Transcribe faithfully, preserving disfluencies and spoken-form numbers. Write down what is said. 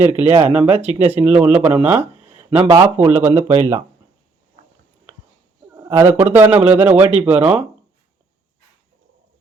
இருக்கு இல்லையா? நம்ம சிக்னஸ் சின்னில் உள்ளே போனோம்னா நம்ம ஆப் உள்ளே வந்து போயிடலாம். அதை கொடுத்த உடனே நம்மளுக்கு வந்து ஓடிபி வரும்.